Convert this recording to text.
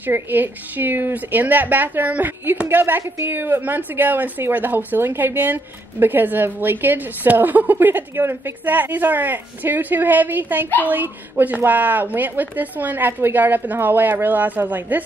Issues in that bathroom. You can go back a few months ago and see where the whole ceiling caved in because of leakage, so we had to go in and fix that. These aren't too heavy, thankfully, which is why I went with this one. After we got it up in the hallway, I realized I was like, this